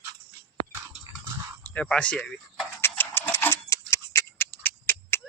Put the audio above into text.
એ પાછી આવી.